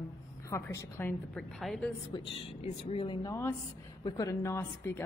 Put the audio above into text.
High pressure cleaned the brick pavers, which is really nice. We've got a nice big